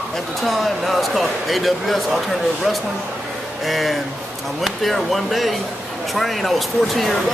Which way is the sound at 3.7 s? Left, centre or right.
Centre.